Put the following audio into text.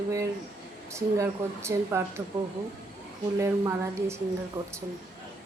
Singer করছেন পার্থপ্রভু, ফুলের মালা দিয়ে সিঙ্গার করছেন।